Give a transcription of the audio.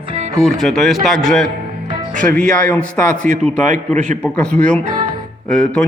Kurczę, to jest tak, że przewijając stacje tutaj, które się pokazują, to